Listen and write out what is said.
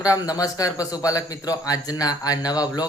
રામ, નમસ્કાર પશુપાલક મિત્રો. આજના આ નવા વ્લોગ.